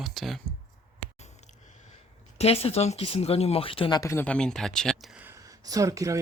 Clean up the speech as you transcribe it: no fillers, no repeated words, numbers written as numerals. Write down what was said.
Te sadzonki Syngonium Mojito na pewno pamiętacie. Sorki, robię.